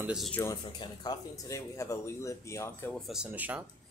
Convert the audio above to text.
This is Julian from Kanen Coffee, and today we have Alila Bianca with us in the shop.